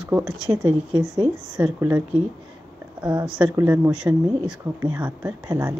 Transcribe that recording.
उसको अच्छे तरीके से सर्कुलर मोशन में इसको अपने हाथ पर फैला लें।